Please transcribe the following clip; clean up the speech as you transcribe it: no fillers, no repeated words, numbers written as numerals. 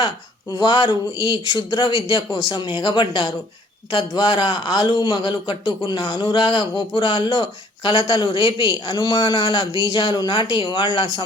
వారు ఈ క్షుద్రవిద్య కోసం ఎగబడ్డారు. తద్వారా ఆలుమగలు కట్టుకున్న అనురాగ గోపురాల్లో కలతలు రేపి, అనుమానాల బీజాలు నాటి వాళ్ళ.